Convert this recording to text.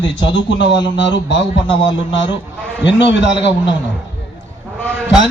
చదువుకున్న వాళ్ళు ఉన్నారు, బాగుపడిన వాళ్ళు ఉన్నారు, ఎన్నో విధాలుగా ఉన్నారు. కానీ